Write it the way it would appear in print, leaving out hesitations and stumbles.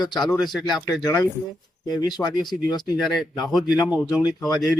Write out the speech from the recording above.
ચાલુ રહેશે. એટલે આપણે જણાવી દઈએ કે વિશ્વ આદિવાસી દિવસની જ્યારે દાહોદ જિલ્લામાં ઉજવણી થવા જઈ